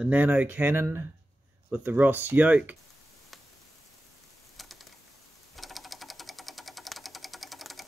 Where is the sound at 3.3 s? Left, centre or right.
Centre.